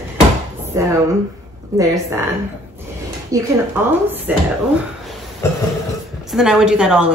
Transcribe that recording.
So there's that. You can also, so then I would do that all